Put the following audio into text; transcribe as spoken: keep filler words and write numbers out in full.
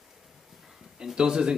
Entonces, en